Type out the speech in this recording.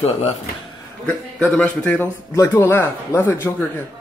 Laugh. Got the mashed potatoes? Like, do a laugh. Laugh at Joker again.